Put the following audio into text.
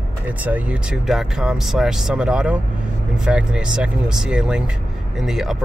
It's youtube.com/summitauto. In fact, in a second, you'll see a link in the upper